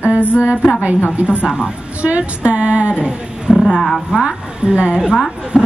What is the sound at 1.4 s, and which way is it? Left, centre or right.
Speech, centre.